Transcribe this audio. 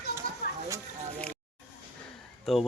তো।